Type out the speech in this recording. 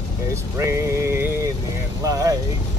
It's raining like.